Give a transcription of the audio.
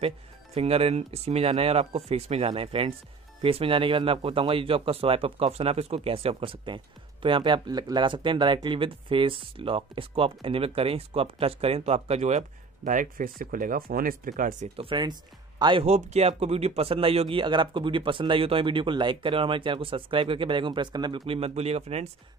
पे फिंगर इसी में जाना है और आपको फेस में जाना है। फ्रेंड्स, फेस में जाने के बाद मैं आपको बताऊंगा ये जो आपका स्वाइप अप का ऑप्शन है आप इसको कैसे ऑफ कर सकते हैं। तो यहाँ पे आप लगा सकते हैं directly with face lock, इसको आप एनेबल करें, इसको आप टच करें तो आपका जो है डायरेक्ट फेस से खुलेगा फ़ोन इस प्रकार से। तो friends, I hope कि आपको वीडियो पसंद आई होगी। अगर आपको वीडियो पसंद आई हो तो हमारी वीडियो को लाइक करें और हमारे चैनल को सब्सक्राइब करके bell icon press करना बिल्कुल ही मत भूलिएगा फ्रेंड्स।